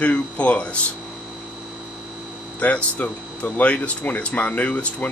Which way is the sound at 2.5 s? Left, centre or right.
Left.